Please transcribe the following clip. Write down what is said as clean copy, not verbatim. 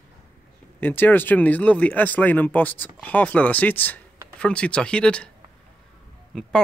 The interior is trimmed in these lovely S-line embossed half leather seats. Front seats are heated and power.